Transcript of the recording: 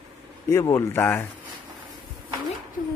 ये बोलता है।